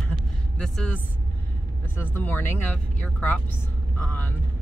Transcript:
This is the morning of ear crops on